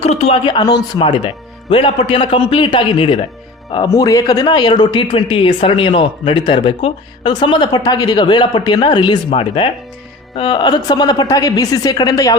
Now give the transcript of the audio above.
ಅಧಿಕೃತವಾಗಿ ಅನೌನ್ಸ್ ಮಾಡಿದೆ. ವೇಳಾಪಟ್ಟಿಯನ್ನು ಕಂಪ್ಲೀಟ್ ಆಗಿ ನೀಡಿದೆ. 3 ಏಕದಿನ, 2 T20 ಸರಣಿಯನ್ನು ನಡೀತಾ ಇರಬೇಕು. ಅದಕ್ಕೆ ಸಂಬಂಧಪಟ್ಟ ಹಾಗೆ ಇದೀಗ ವೇಳಾಪಟ್ಟಿಯನ್ನು ರಿಲೀಸ್ ಮಾಡಿದೆ. ಅದಕ್ಕೆ ಸಂಬಂಧಪಟ್ಟ ಹಾಗೆ BCCI ಕಡೆಯಿಂದ ಯಾವ